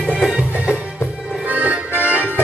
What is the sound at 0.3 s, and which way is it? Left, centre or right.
Music, centre.